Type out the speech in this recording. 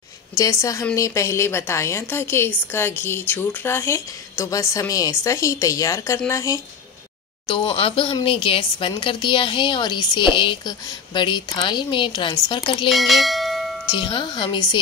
जैसा हमने पहले बताया था कि इसका घी छूट रहा है, तो बस हमें ऐसा ही तैयार करना है। तो अब हमने गैस बंद कर दिया है और इसे एक बड़ी थाल में ट्रांसफ़र कर लेंगे। जी हाँ, हम इसे।